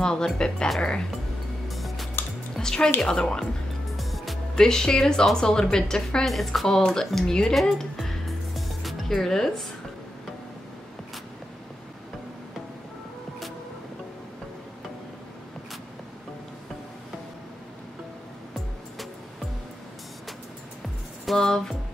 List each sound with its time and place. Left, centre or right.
0.0 s a woman's voice: centre
1.7 s music: centre
2.5 s music: centre
3.2 s a woman's voice: centre
3.9 s music: centre
4.6 s a woman's voice: centre
6.2 s a woman's voice: centre
7.6 s music: centre
9.1 s a woman's voice: centre
21.3 s a woman's voice: centre